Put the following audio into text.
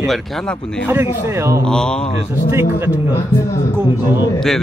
뭔가 이렇게 하나 보네요. 화력이 세요. 그래서 스테이크 같은 거 두꺼운 거.